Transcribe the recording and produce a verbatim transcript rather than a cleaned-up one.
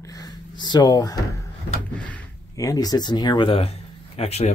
So Andy sits in here with a actually a